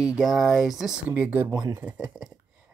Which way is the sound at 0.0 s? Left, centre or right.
Centre.